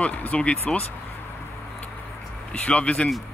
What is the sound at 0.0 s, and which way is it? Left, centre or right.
Speech, left.